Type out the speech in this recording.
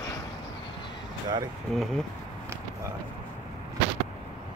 Got it? Mm-hmm. All right.